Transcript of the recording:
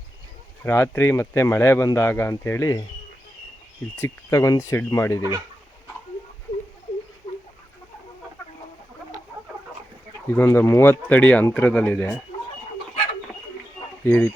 ರಾತ್ರಿ ಮತ್ತು ಮಳೆ ಬಂದಾಗ ಅಂಥೇಳಿ ಇಲ್ಲಿ ಚಿಕ್ಕದಾಗೊಂದು ಶೆಡ್ ಮಾಡಿದ್ದೀವಿ. ಇದೊಂದು 30 ಅಡಿ ಅಂತರದಲ್ಲಿದೆ ಈ ರೀತಿ.